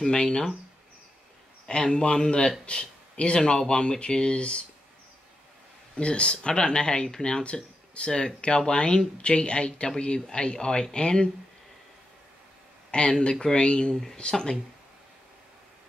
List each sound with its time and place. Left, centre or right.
0.0 s speech: left
1.7 s speech: left
5.9 s speech: left
7.4 s speech: left
8.1 s speech: centre
13.2 s speech: centre